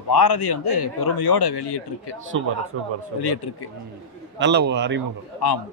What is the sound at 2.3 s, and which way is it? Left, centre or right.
Speech, right.